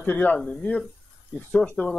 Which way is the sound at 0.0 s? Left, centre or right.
Left.